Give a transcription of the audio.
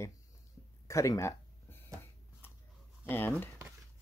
Cutting mat. And